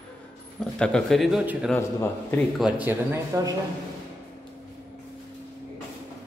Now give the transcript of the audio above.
Вот такой коридорчик. Раз, два, три квартиры на этаже.